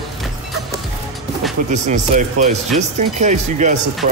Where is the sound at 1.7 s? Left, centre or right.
Right.